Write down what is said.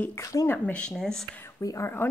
The cleanup mission is we are on.